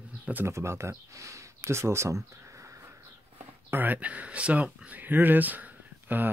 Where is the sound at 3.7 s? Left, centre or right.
Right.